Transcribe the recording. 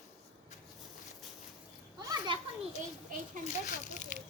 ওমা দেখো নি, এইখানটায় কত।